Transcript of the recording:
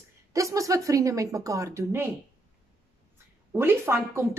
Dis mos wat vriende met mekaar doen, nê? Olifant kom.